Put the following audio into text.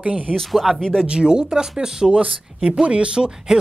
Em risco a vida de outras pessoas e por isso